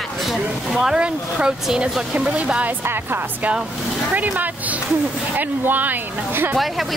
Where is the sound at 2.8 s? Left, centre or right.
Right.